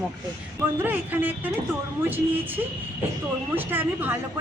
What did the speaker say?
মুখে। বন্ধুরা, এখানে একটা আমি তরমুজ নিয়েছি। এই তরমুজটা আমি ভালো করে